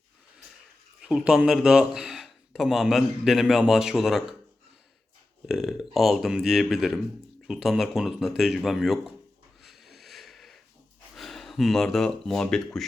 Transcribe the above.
Sultanları da tamamen deneme amaçlı olarak aldım diyebilirim. Sultanlar konusunda tecrübem yok. Bunlar da muhabbet kuşu.